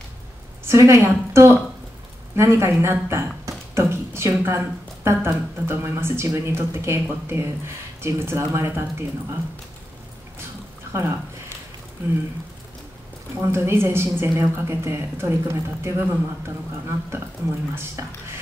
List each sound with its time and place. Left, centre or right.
0.7 s speech: right
10.9 s speech: right
13.4 s speech: right